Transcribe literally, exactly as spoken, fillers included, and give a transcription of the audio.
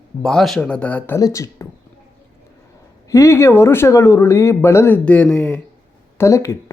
ಭಾಷಣದ ತಲೆಚಿಟ್ಟು. ಹೀಗೆ ವರುಷಗಳುರುಳಿ ಬಳಲಿದ್ದೇನೆ ತಲೆಕೆಟ್ಟು.